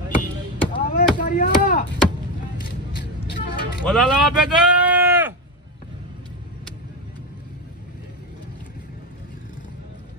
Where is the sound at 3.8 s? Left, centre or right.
Centre.